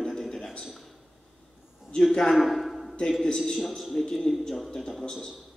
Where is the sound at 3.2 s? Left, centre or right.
Centre.